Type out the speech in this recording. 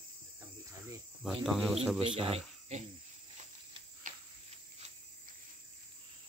Batangnya besar-besar.